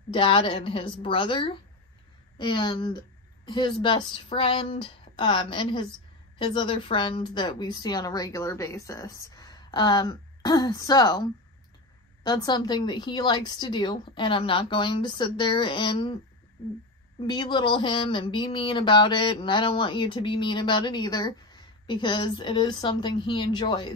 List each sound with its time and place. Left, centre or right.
0.1 s speech: centre
17.3 s speech: centre